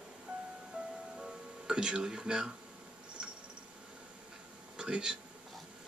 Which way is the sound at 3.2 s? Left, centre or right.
Centre.